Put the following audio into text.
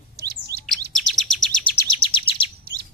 (no speech)